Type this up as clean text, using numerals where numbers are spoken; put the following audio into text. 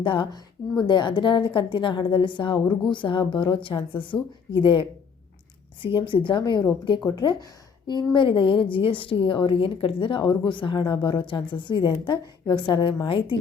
ಇನ್ನು ಮುಂದೆ 16ನೇ ಕಂತಿನ ಹಣದಲ್ಲೂ ಸಹ ಅವ್ರಿಗೂ ಸಹ ಬರೋ ಚಾನ್ಸಸ್ಸು ಇದೆ. CM Siddaramaiah ಅವರು ಒಪ್ಪಿಗೆ ಕೊಟ್ಟರೆ ಇನ್ಮೇಲಿಂದ ಏನು GST ಅವ್ರಿಗೆ ಏನು ಕಟ್ತಿದ್ದಾರೆ ಅವ್ರಿಗೂ ಸಹ ಹಣ ಬರೋ ಚಾನ್ಸಸ್ಸು ಇದೆ ಅಂತ ಇವಾಗ ಸರ್ ಮಾಹಿತಿ.